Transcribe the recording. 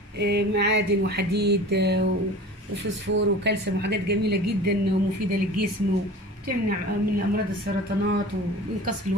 معادن وحديد وفوسفور وكالسيوم وحاجات جميلة جدا ومفيدة للجسم، وتمنع من أمراض السرطانات وينقص.